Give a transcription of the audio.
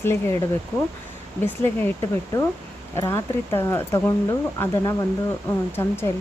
ಬಿಸಿಲಿಗೆ ಇಡಬೇಕು. ಬಿಸಿಲಿಗೆ ಇಟ್ಟುಬಿಟ್ಟು ರಾತ್ರಿ ತಗೊಂಡು ಅದನ್ನು ಒಂದು ಚಮಚಲ್ಲಿ.